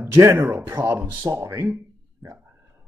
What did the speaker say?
General problem solving. Yeah.